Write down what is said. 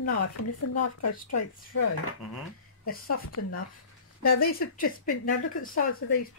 Knife, and if the knife goes straight through, they're soft enough. Now these have just been, now look at the size of these.